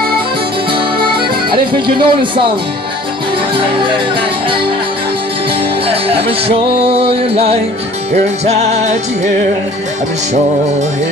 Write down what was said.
I didn't think you know this song. I'm sure you like your entire here. I'm sure.